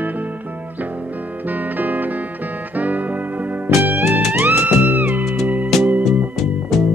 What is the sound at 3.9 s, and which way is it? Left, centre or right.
Music, right.